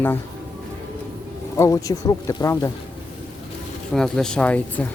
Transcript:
На овочі, фрукти, правда? Що у нас лишається.